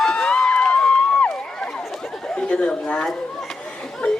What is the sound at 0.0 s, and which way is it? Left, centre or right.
Run, centre.